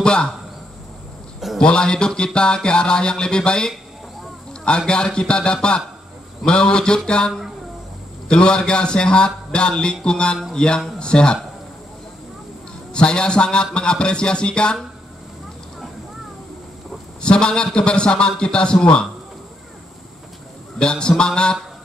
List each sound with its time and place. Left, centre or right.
0.0 s speech: left
1.6 s music: left
4.6 s a man's voice: left
6.4 s music: left
8.3 s a man's voice: left
12.9 s a man's voice: left
17.2 s a man's voice: left
20.8 s music: left